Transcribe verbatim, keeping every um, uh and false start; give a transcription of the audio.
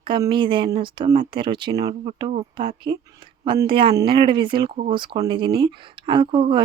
ಕಮ್ಮಿ ಇದೆ ಅನ್ನಿಸ್ತು. ಮತ್ತು ರುಚಿ ನೋಡಿಬಿಟ್ಟು ಉಪ್ಪಾಕಿ ಒಂದು ಹನ್ನೆರಡು ವಿಸಿಲ್ ಕೂಗಿಸ್ಕೊಂಡಿದ್ದೀನಿ. ಅದು ಕೂಗೋ.